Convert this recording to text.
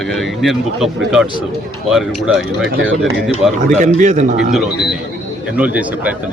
Indian book of records వారిని కూడా invite చేయడం జరిగింది. వారు కూడా ఇందులో దీన్ని ఎన్రోల్ చేసే ప్రయత్నం.